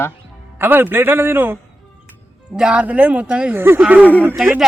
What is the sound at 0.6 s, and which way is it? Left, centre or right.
Speech, right.